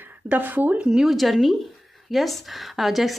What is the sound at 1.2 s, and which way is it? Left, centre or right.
Speech, centre.